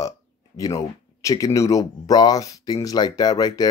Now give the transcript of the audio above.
You know, chicken noodle broth, things like that right there.